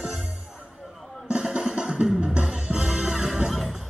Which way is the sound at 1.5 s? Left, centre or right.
Right.